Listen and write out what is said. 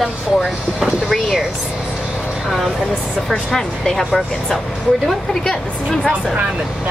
Them for 3 years. And this is the first time they have broken. So we're doing pretty good. This is impressive.